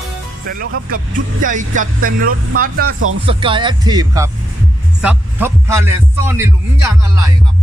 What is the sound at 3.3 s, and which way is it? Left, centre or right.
A man's voice, centre.